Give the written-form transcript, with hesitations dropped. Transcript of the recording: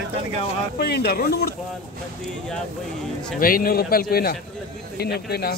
2 3 1100 రూపాయలు పోయినా, 1100 పోయినా.